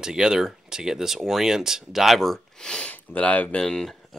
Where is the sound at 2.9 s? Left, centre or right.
Left.